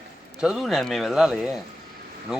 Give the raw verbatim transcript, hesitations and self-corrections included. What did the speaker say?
చదువు, నేను మేము వెళ్ళాలి. నువ్వు.